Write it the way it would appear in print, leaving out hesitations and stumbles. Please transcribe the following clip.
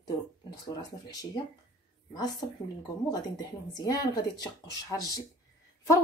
نغسلو راسنا في العشية مع الصبح ملي نقومو غادي ندهنوه مزيان، غادي تشقوا الشعر.